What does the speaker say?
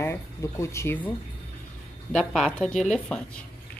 Do cultivo da pata de elefante.